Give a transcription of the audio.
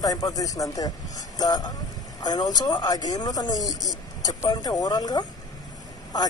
Time pass చేసింది అంతే. And also ఆ గేమ్ లో తను చెప్పాలంటే ఓవరాల్ గా ఆ